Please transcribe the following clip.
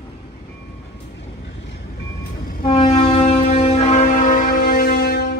(no speech)